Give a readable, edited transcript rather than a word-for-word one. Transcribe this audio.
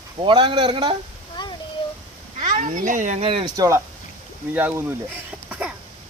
പോടാ, അങ്ങോട്ട് ഇറങ്ങടാ. നിന്നെ എങ്ങനെ ഇഷ്ടോളാ, നീ ആകൊന്നുമില്ല.